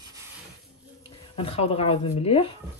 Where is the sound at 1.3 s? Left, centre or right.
Centre.